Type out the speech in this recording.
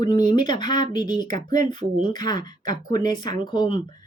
คุณมีมิตรภาพดีๆ กับเพื่อนฝูงค่ะ กับคนในสังคม